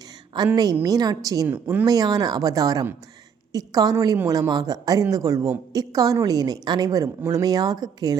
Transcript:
அன்னை மீனாட்சியின் உண்மையான அவதாரம் இக்காணொளி மூலமாக அறிந்து கொள்வோம். இக்காணொளியினை அனைவரும் முழுமையாக கேளு.